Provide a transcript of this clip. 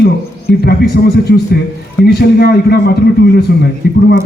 ఈ ట్రాఫిక్ సమస్య చూస్తే ఇనిషియల్గా ఇక్కడ మాత్రమే టూ వీలర్స్ ఉన్నాయి. ఇప్పుడు.